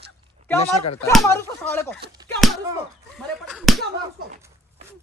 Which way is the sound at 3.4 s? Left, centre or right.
Centre.